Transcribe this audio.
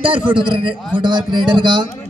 Footwork raider का।